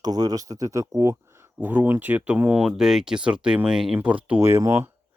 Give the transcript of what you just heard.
Виростити таку в ґрунті, тому деякі сорти ми імпортуємо.